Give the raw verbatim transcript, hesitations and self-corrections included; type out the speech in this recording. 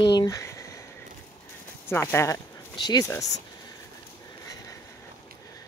It's not that. Jesus.